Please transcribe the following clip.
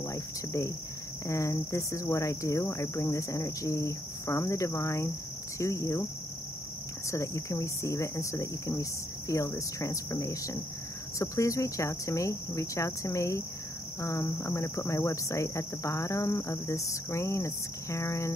Life to be. And this is what I do. I bring this energy from the divine to you so that you can receive it and so that you can feel this transformation. So please reach out to me. Reach out to me. I'm going to put my website at the bottom of this screen. It's Karen.